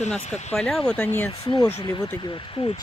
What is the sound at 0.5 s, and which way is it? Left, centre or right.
Speech, centre.